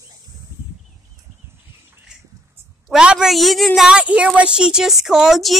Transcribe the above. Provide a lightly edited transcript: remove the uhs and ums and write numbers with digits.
Robert, you did not hear what she just called you?